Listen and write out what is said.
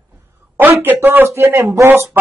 Hoy que todos tienen voz.